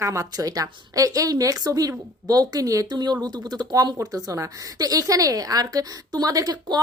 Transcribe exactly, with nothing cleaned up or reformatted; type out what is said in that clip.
কামাচ্ছ এটা। এই ম্যাক্স অভির বউকে নিয়ে তুমিও লুতুপুতু তো কম করতেছো না। তো এখানে আর তোমাদেরকে।